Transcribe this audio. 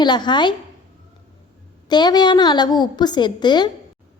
மிளகாய், தேவையான அளவு உப்பு சேர்த்து.